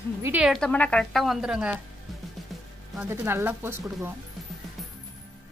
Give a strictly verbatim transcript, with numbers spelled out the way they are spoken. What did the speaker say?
Video எடுத்தோம்னா கரெக்டாக வந்துடுங்க. வந்துட்டு நல்லா போஸ்ட் கொடுக்கும்.